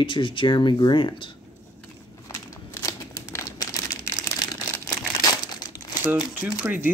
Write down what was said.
Features Jerami Grant. So two pretty